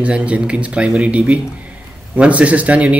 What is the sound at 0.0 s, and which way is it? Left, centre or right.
Speech, centre.